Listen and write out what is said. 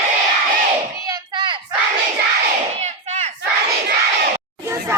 CM sir, CM sir.